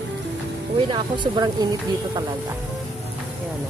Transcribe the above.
Uwi na ako, sobrang init dito talaga. Ayan.